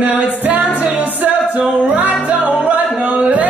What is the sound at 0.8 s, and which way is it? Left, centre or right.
Music, right.